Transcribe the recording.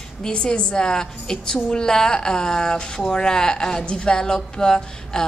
This is a tool for develop